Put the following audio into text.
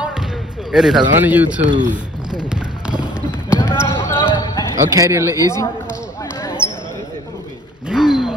It is on the YouTube. Okay, then, Lil Izzy.